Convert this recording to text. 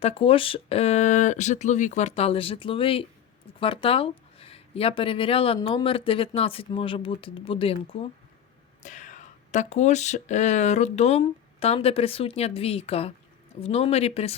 Також житлові квартали. Житловий квартал я перевіряла, номер 19 може бути будинку. Також роддом, там, де присутня двійка. В номері присутня.